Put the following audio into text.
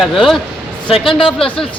కాదు, సెకండ్ హాఫ్లో అసలు.